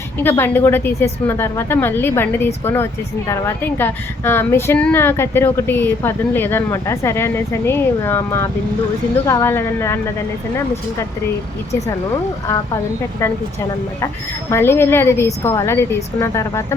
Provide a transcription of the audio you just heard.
ఇంకా బండి కూడా తీసేసుకున్న తర్వాత మళ్ళీ బండి తీసుకొని వచ్చేసిన తర్వాత ఇంకా మిషన్ కత్తెర ఒకటి పదును లేదనమాట. సరే అనేసి అని మా సింధు కావాలని అన్నదనేసి ఆ మిషన్ కత్తిరి ఇచ్చేసాను. ఆ పదును పెట్టడానికి ఇచ్చానమాట. మళ్ళీ వెళ్ళి అది తీసుకోవాలి. అది తీసుకున్న తర్వాత.